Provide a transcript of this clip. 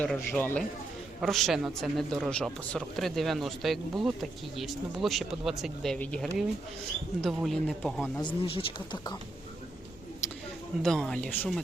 Дорожали. Рошено це не дорожа, по 43,90. Як було, так і є. Ну, було ще по 29 гривень. Доволі непогана знижечка така. Далі, що ми